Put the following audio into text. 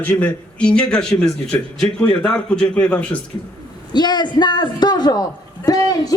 I nie gasimy zniczy. Dziękuję, Darku, dziękuję wam wszystkim. Jest nas dużo! Będzie.